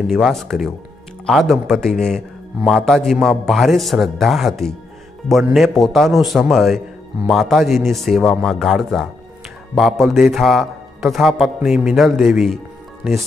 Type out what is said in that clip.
નિવાસ કર્યો. આ દંપતીને માતાજીમાં ભારે શ્રદ્ધા હતી. બંને પોતાનો સમય માતાજીની સેવામાં ગાળતા. બાપલ દેથા તથા પત્ની મિનલ દેવીની.